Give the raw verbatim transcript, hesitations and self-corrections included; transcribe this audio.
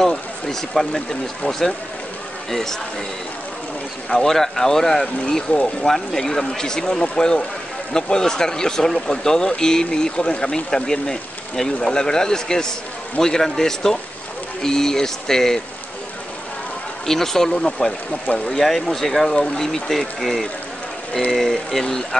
Principalmente mi esposa. Este, ahora, ahora mi hijo Juan me ayuda muchísimo, no puedo, no puedo estar yo solo con todo, y mi hijo Benjamín también me, me ayuda. La verdad es que es muy grande esto y este, y no solo no puedo, no puedo. Ya hemos llegado a un límite que eh, el